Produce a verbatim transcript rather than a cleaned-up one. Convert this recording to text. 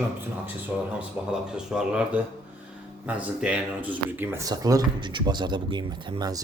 Bütün aksesuarlar hamısı bahalı aksesuarlardır. Mənzil dəyərindən ucuz bir qiymətə satılır. Bugünkü bazarda bu qiymətə mənzil.